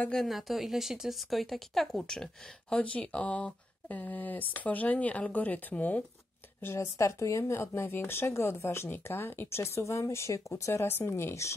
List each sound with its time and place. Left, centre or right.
0.1 s speech: centre; by 6.0 s left
6.6 s speech: left